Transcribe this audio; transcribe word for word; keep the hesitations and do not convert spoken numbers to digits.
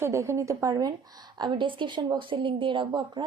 দেখে নিতে পারবেন। আমি ডেসক্রিপশন বক্সের লিঙ্ক দিয়ে রাখবো, আপনারা।